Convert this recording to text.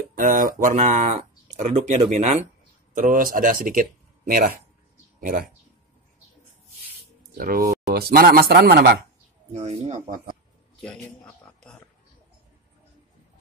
Warna redupnya dominan, terus ada sedikit merah, merah. Terus mana masteran mana, Bang? Ya ini Avatar. Giant Avatar.